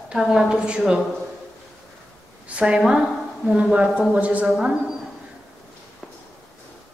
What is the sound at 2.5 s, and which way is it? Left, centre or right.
A woman's voice, centre.